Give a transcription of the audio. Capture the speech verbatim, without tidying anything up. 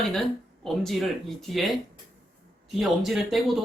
엄지를 이 뒤에 뒤에 엄지를 떼고도.